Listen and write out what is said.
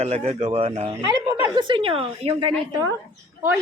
Talaga gawa ng Ano po ba gusto nyo? Yung ganito? O.